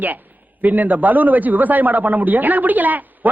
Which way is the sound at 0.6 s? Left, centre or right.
Right.